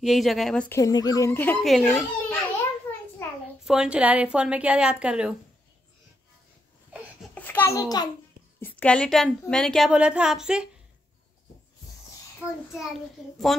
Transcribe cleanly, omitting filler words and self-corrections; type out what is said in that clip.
यही जगह है बस खेलने के लिए इनके। खेलने में फोन चला रहे। फोन में क्या याद कर रहे हो? स्केलेटन। स्केलेटन। मैंने क्या बोला था आपसे? फोन चलाने के लिए। फोन।